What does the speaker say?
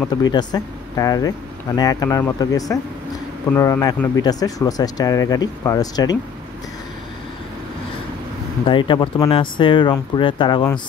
মতো বিট আছে টায়ারে, মানে এক আনার মতো গেছে, 15 আনা এখনও বিট আছে। 16 সাইজ টায়ারের গাড়ি, পাওয়ার স্টিয়ারিং। গাড়িটা বর্তমানে আছে রংপুরের তারাগঞ্জ।